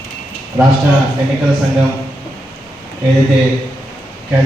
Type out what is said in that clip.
రాష్ట్ర ఎన్నికల సంఘం ఏదైతే.